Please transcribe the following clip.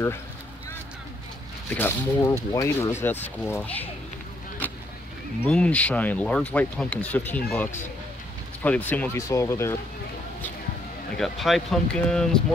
They got more white, or is that squash? Moonshine, large white pumpkins, 15 bucks. It's probably the same ones we saw over there. I got pie pumpkins, more.